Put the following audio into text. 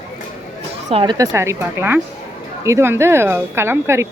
So அடுத்த saree பார்க்கலாம். இது வந்து கலம்காரி.